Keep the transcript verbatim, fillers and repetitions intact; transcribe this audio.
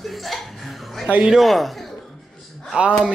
How you doing? I'm